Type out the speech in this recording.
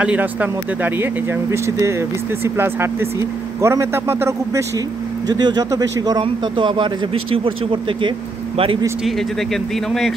খালি রাস্তার মধ্যে দাঁড়িয়ে এই যে আমি বৃষ্টিতে ভিজতেছি প্লাস হাঁটতেছি। গরমের তাপমাত্রা খুব বেশি, যদিও যত বেশি গরম তত আবার এই যে বৃষ্টি উপর থেকে ভারী বৃষ্টি। এই যে দেখেন দিন অনেক।